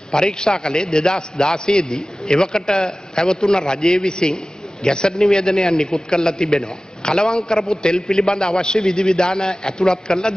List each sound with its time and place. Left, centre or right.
0.1 s a man's voice: centre
7.5 s a man's voice: centre
7.8 s a man's voice: centre